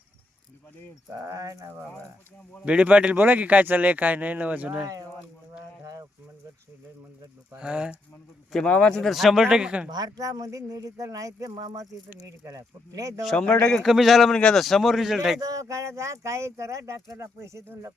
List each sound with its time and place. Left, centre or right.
1.2 s speech: right
2.6 s speech: centre
5.8 s a sound: right
7.5 s speech: centre
8.5 s speech: centre
9.0 s speech: centre
9.9 s speech: right
13.3 s speech: centre
13.8 s speech: centre
15.4 s speech: right